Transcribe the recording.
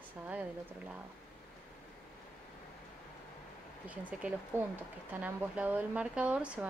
Lazada del otro lado. Fíjense que los puntos que están a ambos lados del marcador se van